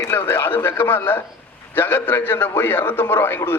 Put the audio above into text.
வந்து அது வெக்கமா இல்ல? ஜெகத் ரட்சன் போய் 250 ரூபா வாங்கி கொடுக்குறீங்க.